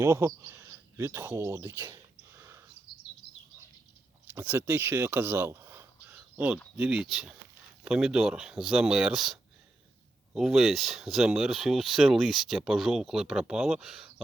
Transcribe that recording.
Нього відходить. Це те, що я казав. От, дивіться, помідор замерз. Увесь замерз, усе листя пожовкле, пропало.